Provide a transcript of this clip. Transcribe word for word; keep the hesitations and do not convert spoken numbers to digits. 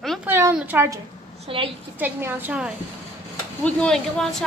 I'm gonna put it on the charger so that you can take me outside. We're going to go outside.